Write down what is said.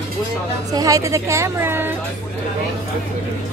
Say hi to the camera.